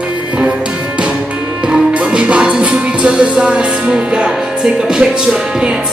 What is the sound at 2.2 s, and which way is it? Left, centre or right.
Music, right.